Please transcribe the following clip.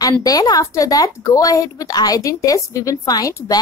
And then after that, go ahead with iodine test. We will find